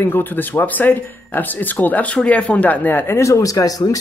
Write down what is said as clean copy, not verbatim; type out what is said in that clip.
And go to this website. It's called appsfortheiphone.net, and as always, guys, links